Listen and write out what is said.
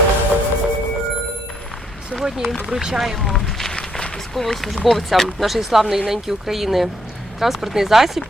Сьогодні вручаємо військовослужбовцям нашої славної неньки України транспортний засіб.